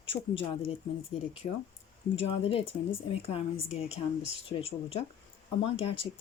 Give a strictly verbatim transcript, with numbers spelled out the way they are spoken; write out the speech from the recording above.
Çok mücadele etmeniz gerekiyor. Mücadele etmeniz, emek vermeniz gereken bir süreç olacak. Ama gerçekten